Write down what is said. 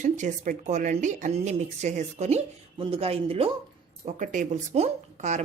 చేసి పెట్టుకోవాలండి. అన్నీ మిక్స్ చేసేసుకొని ముందుగా ఇందులో 1 టేబుల్ స్పూన్ కారం.